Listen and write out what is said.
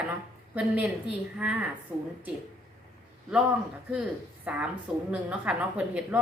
เนาะเพิ่นเน้นที่507ร่องก็คือ301เนาะค่ะเนาะเพิ่นเฮ็ดร่อง